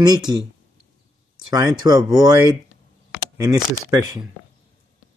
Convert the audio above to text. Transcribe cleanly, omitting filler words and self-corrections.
Sneaky, trying to avoid any suspicion.